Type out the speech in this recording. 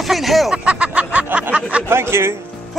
Fucking hell! Thank you.